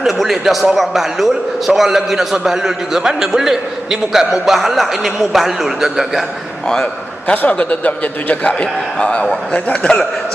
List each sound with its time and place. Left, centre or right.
0.0 s a man's voice: centre
7.2 s a man's voice: left